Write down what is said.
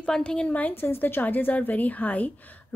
One thing in mind, since the charges are very high,